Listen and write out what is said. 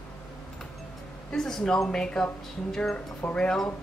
This is no makeup ginger for real.